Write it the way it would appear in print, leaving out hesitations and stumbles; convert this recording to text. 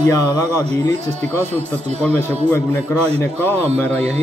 Ja vägagi lihtsasti kasutatav 360 kraadine kaamera ja.